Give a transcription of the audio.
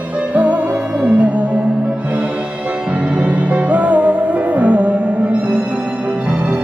Oh, love. Oh, love.